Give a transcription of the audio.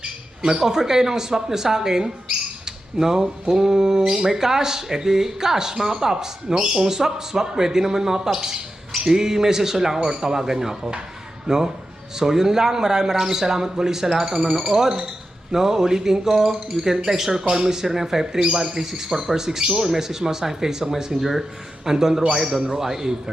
Mag-offer kayo ng swap nyo sa akin, no? Kung may cash, edi cash, mga paps, no? Kung swap, swap pwede naman, mga paps. I-message nyo lang or tawagan nyo ako, no? So yun lang, maraming maraming salamat muli sa lahat ng nanood. No, ulitin ko, you can text or call me 0953-1364462 or message mo sa aking Facebook Messenger, ang Don Ruaya, Don Ruaya.